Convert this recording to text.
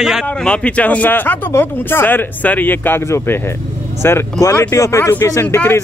माफी चाहूंगा। शिक्षा तो बहुत ऊंचा। सर ये कागजों पे है sir, quality of education decrease.